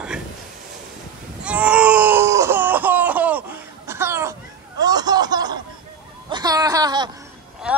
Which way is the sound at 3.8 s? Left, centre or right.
Centre.